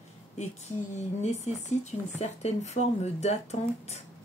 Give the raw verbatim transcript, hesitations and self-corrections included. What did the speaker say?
et qui nécessite une certaine forme d'attente.